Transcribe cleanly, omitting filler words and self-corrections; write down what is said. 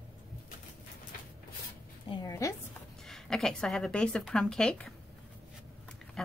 There it is. Okay, so I have a base of crumb cake.